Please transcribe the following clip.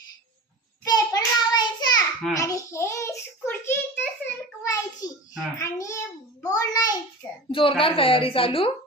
Paper लावायचा आणि हे खुर्ची इथं सरकवायची आणि बोलायचं. जोरदार तयारी चालू.